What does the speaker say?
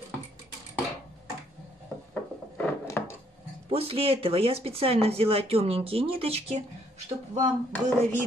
После этого я специально взяла темненькие ниточки, чтобы вам было видно.